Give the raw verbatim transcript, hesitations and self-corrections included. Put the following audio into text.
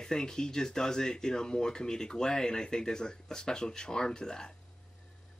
I think he just does it in a more comedic way, and I think there's a, a special charm to that.